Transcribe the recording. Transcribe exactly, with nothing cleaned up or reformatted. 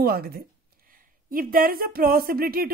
Move ஆகுது. If there is a possibility to